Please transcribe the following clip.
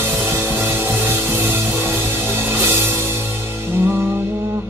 (no speech)